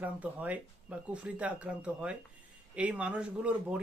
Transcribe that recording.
আক্রান্ত হয় বা কুফরিতে আক্রান্ত হয়, এই মানুষগুলোর বডি।